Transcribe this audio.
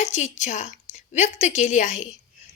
इच्छा व्यक्त केली आहे.